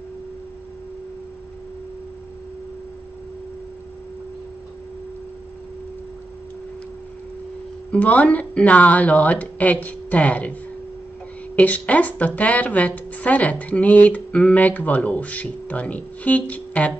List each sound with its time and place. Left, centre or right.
7.9 s speech: left
11.5 s speech: left